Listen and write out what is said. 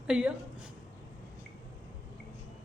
అయ్యో.